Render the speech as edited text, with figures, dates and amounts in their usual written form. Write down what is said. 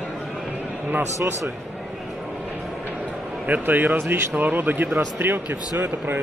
Насосы. Это и различного рода гидрострелки. Все это